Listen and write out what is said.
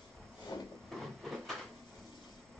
(no speech)